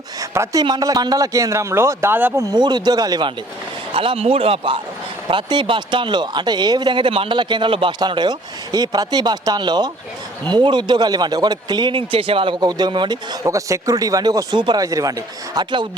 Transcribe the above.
ప్రతి మండల కేంద్రంలో దాదాపు 3 ఉద్యోగాలు ఇవ్వండి. అలా 3 ప్రతి బస్ స్టాండ్లో, అంటే ఏ విధంగా అయితే మండల కేంద్రాల్లో బస్ స్టాండ్ ఉంటాయో ఈ ప్రతి బస్ స్టాండ్లో 3 ఉద్యోగాలు ఇవ్వండి. ఒకటి క్లీనింగ్ చేసే వాళ్ళకి ఒక ఉద్యోగం ఇవ్వండి, ఒక సెక్యూరిటీ ఇవ్వండి, ఒక సూపర్వైజర్ ఇవ్వండి. అట్లా.